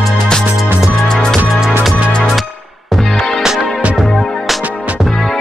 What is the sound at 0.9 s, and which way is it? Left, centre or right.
Music, centre.